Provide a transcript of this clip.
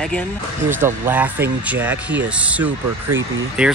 Here's the Laughing Jack. He is super creepy. There's